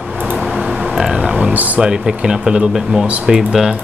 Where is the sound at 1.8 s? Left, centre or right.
Centre.